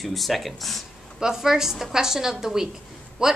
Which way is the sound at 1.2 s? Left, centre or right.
Centre.